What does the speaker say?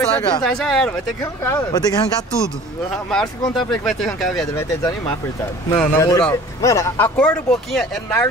Estragar. Pintar já era, vai ter que arrancar. Vai ter que arrancar tudo. A maior que contar pra ele que vai ter que arrancar, viado, ele vai ter que desanimar, coitado. Não, na moral. Mano, a cor do Boquinha é.